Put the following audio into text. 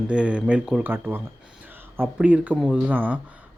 மேற்கோள் காட்டுவாங்க. அப்படி இருக்கும் போது தான்.